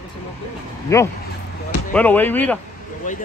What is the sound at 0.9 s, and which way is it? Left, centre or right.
Speech, centre.